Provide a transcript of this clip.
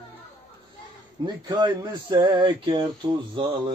Nikay mi se kerd to zalim.